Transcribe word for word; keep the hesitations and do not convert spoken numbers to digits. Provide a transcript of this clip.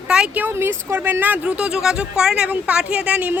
তাই কেউ মিস করবেন না, দ্রুত যোগাযোগ করেন এবং পাঠিয়ে দেন ইমো।